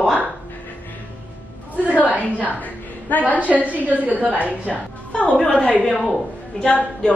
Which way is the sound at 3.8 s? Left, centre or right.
Right.